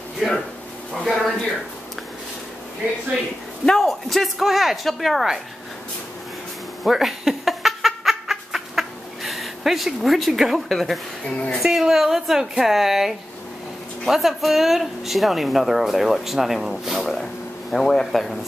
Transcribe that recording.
Get her. I'll get her in here. Can't see. No, just go ahead. She'll be all right. Where'd you go with her? In there. See, Lil, it's okay. Want some food? She don't even know they're over there. Look, she's not even looking over there. They're way up there in the